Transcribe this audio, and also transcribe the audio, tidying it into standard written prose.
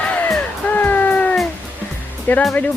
เฮ้ยเดี๋ยวเราไปดู